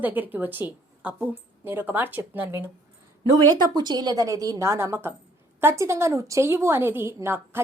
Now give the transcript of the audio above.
దగ్గరికి వచ్చి, అప్పు, నేను ఒక మాట చెప్తున్నాను విను. నువ్వే తప్పు చేయలేదనేది నా నమ్మకం. ఖచ్చితంగా నువ్వు చెయ్యవు అనేది నా.